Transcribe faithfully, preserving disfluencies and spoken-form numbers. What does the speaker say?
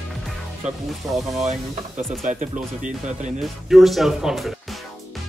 Schon gewusst von Anfang an eigentlich, dass der zweite Platz auf jeden Fall drin ist. Pure self-confidence.